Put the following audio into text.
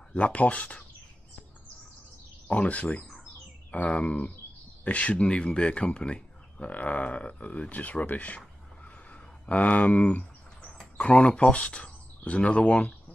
La Poste, honestly, it shouldn't even be a company. They're just rubbish. Chronopost is another one.